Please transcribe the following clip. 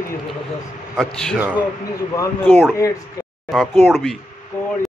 है ज़बरदस्त। अच्छा। जिसको अपनी जुबान में कोढ़। एड्स कहते हैं। हाँ, कोढ़ भी। कोढ़।